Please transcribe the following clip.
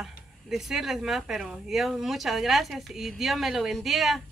Decirles más, pero yo muchas gracias y Dios me lo bendiga.